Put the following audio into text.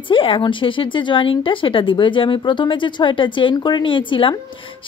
এখন শেষের যে জয়েনিংটা সেটা দিব। এই যে আমি প্রথমে যে 6টা চেইন করে নিয়েছিলাম।